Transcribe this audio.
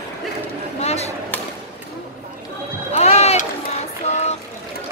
Mash. Ay, pumasok.